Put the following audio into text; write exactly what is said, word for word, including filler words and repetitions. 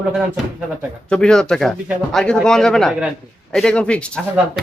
চব্বিশ হাজার টাকা। চব্বিশ হাজার টাকা। আর কিছু কমান যাবে না? গ্যারান্টি। এটা একদম ফিক্সড। আচ্ছা, জানতে।